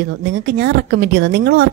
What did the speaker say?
നിങ്ങൾക്ക് ഞാൻ റെക്കമെൻഡ് ചെയ്യുന്നു. നിങ്ങളും.